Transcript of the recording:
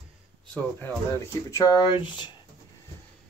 Solar panel there to keep it charged.